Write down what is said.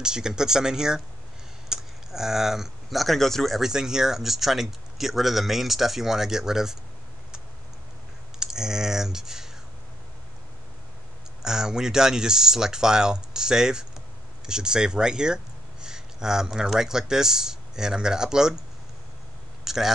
You can put some in here. I'm not going to go through everything here. I'm just trying to get rid of the main stuff you want to get rid of. And when you're done, you just select File, Save. It should save right here. I'm going to right click this and I'm going to upload. It's going to